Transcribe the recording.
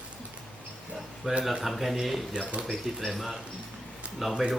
เพราะฉะนั้นเราทำแค่นี้อย่าเพิ่งไปคิดอะไรมาก เราไม่รู้